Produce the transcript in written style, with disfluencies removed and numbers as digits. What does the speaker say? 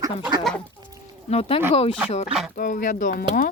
Tą szarą. No ten gąsior, to wiadomo.